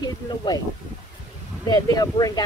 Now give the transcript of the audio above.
Hidden away that they'll bring out.